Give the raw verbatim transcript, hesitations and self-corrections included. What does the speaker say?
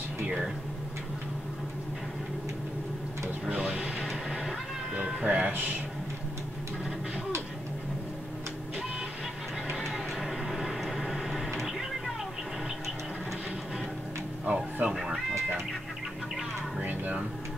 Here. Because really, it'll crash. Oh, Fillmore. Okay. Random.